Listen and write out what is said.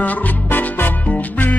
Matando.